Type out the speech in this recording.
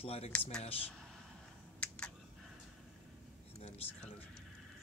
Sliding smash. And then just kind of.